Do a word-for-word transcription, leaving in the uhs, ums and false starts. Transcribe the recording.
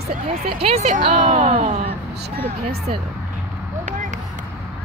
Pass it, pass it, pass it. Oh, she could have passed it.